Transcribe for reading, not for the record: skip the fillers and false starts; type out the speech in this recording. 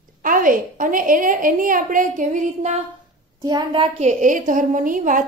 આવે અને એની આપણે કેવી રીતના ધ્યાન રાખીએ એ ધર્મની વાત.